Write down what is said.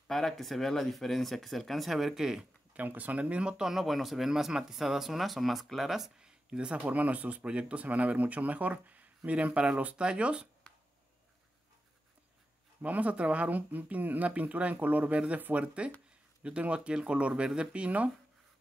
Para que se vea la diferencia, que se alcance a ver que aunque son el mismo tono, bueno, se ven más matizadas unas o más claras, y de esa forma nuestros proyectos se van a ver mucho mejor. Miren, para los tallos vamos a trabajar una pintura en color verde fuerte. Yo tengo aquí el color verde pino.